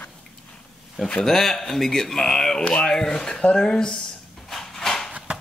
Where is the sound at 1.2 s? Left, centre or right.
Centre.